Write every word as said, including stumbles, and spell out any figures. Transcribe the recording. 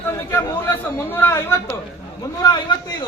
ಒಂದಕ್ಕೆ ಮೂರು ಲಕ್ಷ ಮುನ್ನೂರ ಐವತ್ತು, ಮುನ್ನೂರ ಐವತ್ತೈದು.